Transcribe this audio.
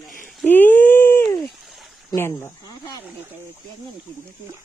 อีแม่นบ่ หาทางให้ใจเสียเงินถิ่นซื่อ